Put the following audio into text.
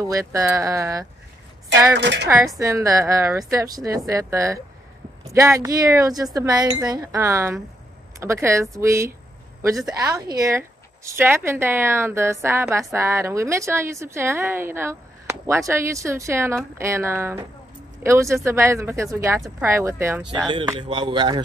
With the service person, the receptionist at the Got Gear. It was just amazing because we were just out here strapping down the side-by-side, and we mentioned our YouTube channel, hey, you know, watch our YouTube channel, and it was just amazing because we got to pray with them. She literally, while we were out here.